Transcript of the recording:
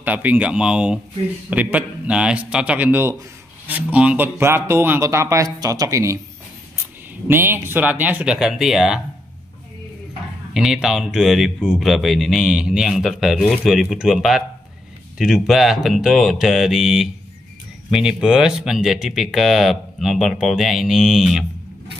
Tapi nggak mau ribet. Nah, cocok itu ngangkut batu, ngangkut apa, cocok ini. Nih suratnya sudah ganti ya. Ini tahun 2000 berapa ini nih? Ini yang terbaru 2024, dirubah bentuk dari minibus menjadi pickup. Nomor polnya ini.